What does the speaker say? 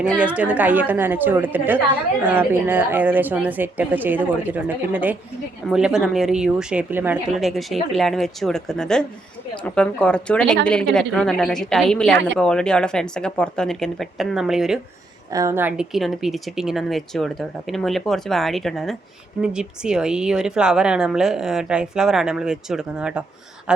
ഞാൻ ജസ്റ്റ് ഒന്ന് കൈയൊക്കെ നനച്ച് കൊടുത്തിട്ട് പിന്നെ ഏകദേശം ഒന്ന് സെറ്റൊക്കെ ചെയ്ത് കൊടുത്തിട്ടുണ്ട്. പിന്നെ അതേ മുല്ലപ്പൂ നമ്മൾ ഈ ഒരു യു ഷേപ്പിൽ മടത്തുള്ളിയുടെയൊക്കെ ഷേപ്പിലാണ് വെച്ച് കൊടുക്കുന്നത്. അപ്പം കുറച്ചുകൂടെ ലെങ്തിൽ എനിക്ക് വെക്കണമെന്നുണ്ടായിരുന്നു, പക്ഷേ ടൈമില്ലായിരുന്നു. അപ്പോൾ ഓൾറെഡി അവളുടെ ഫ്രണ്ട്സൊക്കെ പുറത്ത് വന്നിരിക്കുന്നു. പെട്ടെന്ന് നമ്മൾ ഈ ഒരു ഒന്ന് അടുക്കിനൊന്ന് പിരിച്ചിട്ട് ഇങ്ങനെ ഒന്ന് വെച്ച് കൊടുത്തു കേട്ടോ. പിന്നെ മുല്ലപ്പൂ കുറച്ച് വാടിയിട്ടുണ്ടായിരുന്നു. പിന്നെ ജിപ്സിയോ ഈ ഒരു ഫ്ലവറാണ് നമ്മൾ ഡ്രൈ ഫ്ലവറാണ് നമ്മൾ വെച്ച് കൊടുക്കുന്നത് കേട്ടോ.